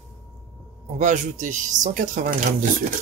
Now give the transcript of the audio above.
On va ajouter 180 g de sucre.